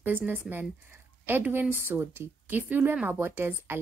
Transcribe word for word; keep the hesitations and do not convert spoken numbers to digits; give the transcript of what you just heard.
Businessman Edwin Sodi, Kefilwe Mabote's.